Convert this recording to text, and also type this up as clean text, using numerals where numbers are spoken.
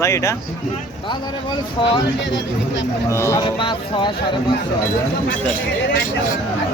ভাই এটা? বাজারে বলে 6, 5.5, 6, 5.5, 6। বুঝতে পারছি।